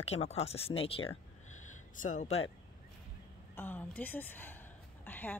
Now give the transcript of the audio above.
I came across a snake here. So, but this is, I have.